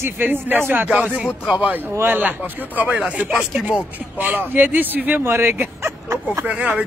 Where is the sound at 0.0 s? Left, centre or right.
Right.